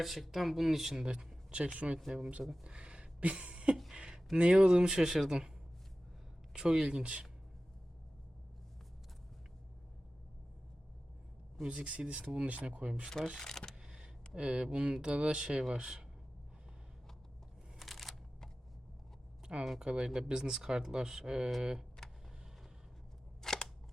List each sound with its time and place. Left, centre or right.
0.0 s speech: centre; by 2.0 s right
2.0 s speech: centre
2.6 s a sound: right
4.4 s speech: centre
6.6 s speech: centre
11.6 s speech: right
13.4 s speech: centre
13.8 s a sound: centre
14.3 s speech: right
17.7 s a sound: centre
19.8 s speech: centre
23.4 s scissors: centre